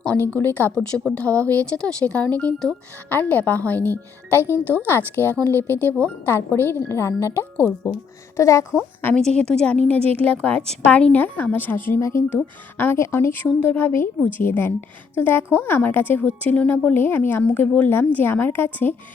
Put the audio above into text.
অনেকগুলোই কাপড় চোপড় ধোয়া হয়েছে, তো সে কারণে কিন্তু আর লেপা হয়নি। তাই কিন্তু আজকে এখন লেপে দেব, তারপরেই রান্নাটা করব। তো দেখো, আমি যেহেতু জানি না যেগুলা কাজ পারি না, আমার শাশুড়ি মা কিন্তু আমাকে অনেক সুন্দরভাবেই বুঝিয়ে দেন। তো দেখো, আমার কাছে হচ্ছিল না বলে আমি আম্মুকে বললাম যে আমার কাছে